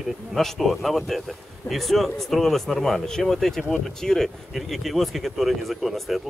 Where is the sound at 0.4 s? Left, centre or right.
Centre.